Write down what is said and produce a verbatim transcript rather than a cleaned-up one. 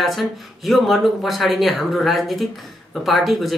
छन्। यो मर्नुको पछाडि नै हाम्रो राजनीतिक पार्टीको चाहिँ।